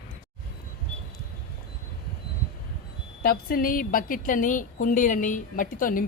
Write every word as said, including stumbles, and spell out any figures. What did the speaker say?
టబ్స్ని, బకెట్లని, కుండీలని మట్టితో నింపి.